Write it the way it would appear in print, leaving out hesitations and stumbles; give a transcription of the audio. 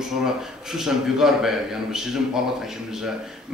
Sonra xüsusən Vüqar bəyə, yəni bu sizin palat həkiminizə.